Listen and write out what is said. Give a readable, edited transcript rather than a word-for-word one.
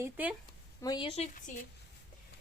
Мої живці.